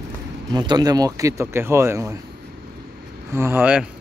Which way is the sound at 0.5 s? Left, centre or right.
Centre.